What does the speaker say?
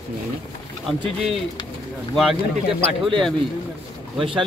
आमची जी वाघीण तिथे पाठवली आम्ही वैशाली.